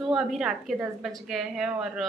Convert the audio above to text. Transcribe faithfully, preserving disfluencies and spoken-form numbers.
तो अभी रात के दस बज गए हैं और।